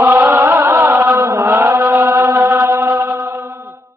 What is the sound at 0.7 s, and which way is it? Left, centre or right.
Music, right.